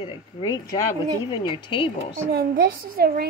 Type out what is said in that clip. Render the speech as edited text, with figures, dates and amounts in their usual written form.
Did a great job with even your tables. And then this is a